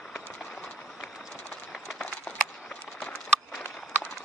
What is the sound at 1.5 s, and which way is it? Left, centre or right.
Run, centre.